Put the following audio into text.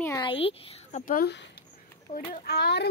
ആയി. അപ്പം ഒരു 6.